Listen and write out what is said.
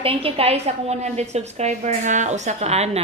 Thank you guys sa akong 100 subscriber ha. Usa ka ana.